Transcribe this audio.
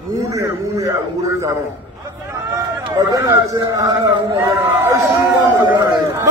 Mu ne a wurin taron. Magana ce an hana mu magana, ai shi ma magana ne.